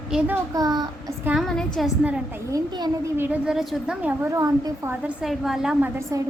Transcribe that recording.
ఏదో ఒక స్కామ్ అనేది చేస్తున్నారంట. ఏంటి అనేది ఈ వీడియో ద్వారా చూద్దాం. ఎవరు అంటే ఫాదర్ సైడ్ వాళ్ళ, మదర్ సైడ్.